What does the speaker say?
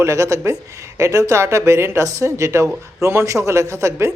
লেখা থাকবে। এটা হচ্ছে আরেকটা ভ্যারিয়েন্ট আছে যেটা রোমান সংখ্যা লেখা থাকবে।